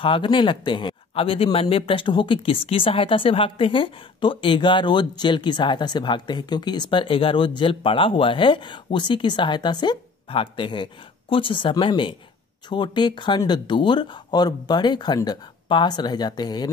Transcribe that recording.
भागने लगते हैं। अब यदि मन में प्रश्न हो कि किसकी सहायता से भागते हैं, तो एगारोज जेल की सहायता से भागते हैं, क्योंकि इस पर एगारोज जेल पड़ा हुआ है, उसी की सहायता से भागते हैं। कुछ समय में छोटे खंड दूर और बड़े खंड पास रह जाते हैं। यानी